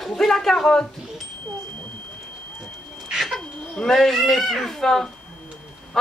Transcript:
Trouvé la carotte. Mais je n'ai plus faim.